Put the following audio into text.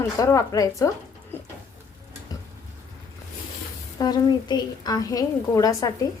नंतर वापरायचं. तर मी ते आहे गोडासाठी.